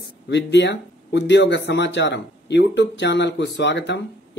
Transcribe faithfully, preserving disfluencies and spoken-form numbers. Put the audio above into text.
విద్య ఉద్యోగ సమాచారం యూట్యూబ్ ఛానల్కు స్వాగతం.